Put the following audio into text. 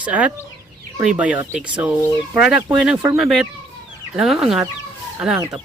At prebiotics. So, product po yan ng Fermabet. Alagang angat, alagang tapat.